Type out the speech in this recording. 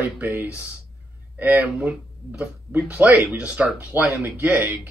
Bass. And when we played, we just started playing the gig.